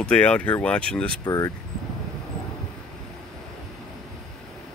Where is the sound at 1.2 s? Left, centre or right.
Left.